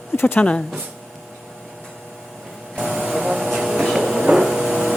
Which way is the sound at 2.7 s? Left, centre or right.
Centre.